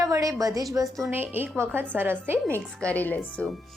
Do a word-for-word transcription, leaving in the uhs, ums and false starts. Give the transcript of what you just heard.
વડે બધી જ વસ્તુને એક વખત સરસથી મિક્સ કરી લઈશું.